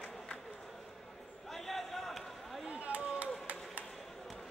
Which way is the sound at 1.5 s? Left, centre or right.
Centre.